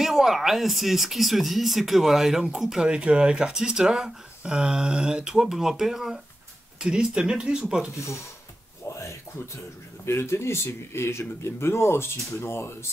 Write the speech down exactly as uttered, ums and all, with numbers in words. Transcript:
Mais voilà, hein, c'est ce qui se dit, c'est que voilà, il est en couple avec, euh, avec l'artiste là. Euh, toi, Benoît Paire, tennis, t'aimes bien le tennis ou pas, toi, Pipo? Ouais, écoute, j'aime bien le tennis et, et j'aime bien Benoît aussi. Benoît,